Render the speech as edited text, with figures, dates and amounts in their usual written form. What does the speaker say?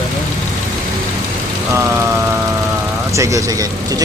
Ah, sige, sige.